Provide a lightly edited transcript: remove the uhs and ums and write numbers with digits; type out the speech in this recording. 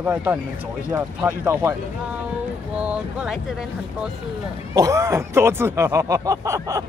带你们走一下，怕遇到坏人。我过来这边很多次了。哦，很多次了。